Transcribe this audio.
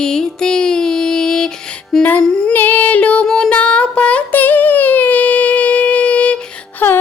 నన్నేలుము నాపతే.